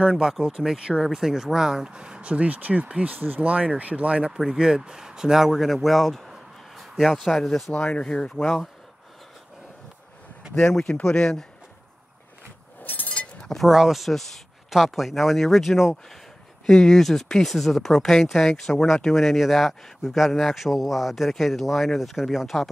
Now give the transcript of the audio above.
Turnbuckle to make sure everything is round. So these two pieces liner should line up pretty good. So now we're going to weld the outside of this liner here as well. Then we can put in a pyrolysis top plate. Now in the original, he uses pieces of the propane tank, so we're not doing any of that. We've got an actual dedicated liner that's going to be on top of